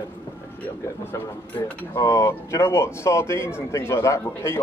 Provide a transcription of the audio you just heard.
Actually, I'll get this around beer. Oh, do you know what? Sardines and things like that, repeat.